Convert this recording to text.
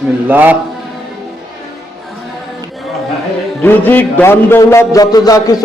বিসমিল্লাহ। রিজিক ধন দৌলত যত যা কিছু।